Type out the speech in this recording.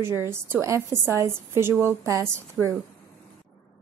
To emphasize visual pass-through.